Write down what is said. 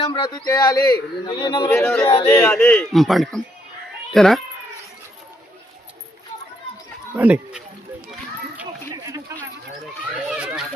రద్దు చేయాలి. పండి. అంతేనా? రండి.